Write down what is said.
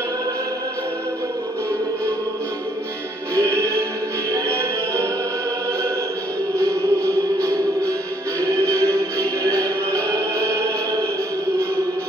Mă bucur, în Tine mă bucur, în Tine mă bucur.